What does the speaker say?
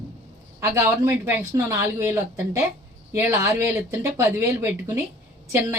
ఆ government pension 4,000 వస్తుంటే వీళ్ళు 6,000 ఇస్తుంటే 10,000 పెట్టుకుని చిన్న.